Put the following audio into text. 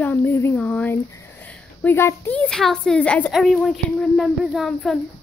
Moving on. We got these houses, as everyone can remember them from.